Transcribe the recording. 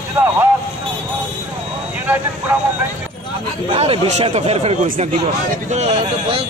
আরে বিষয় তো ফের ফের করিস না, দিব।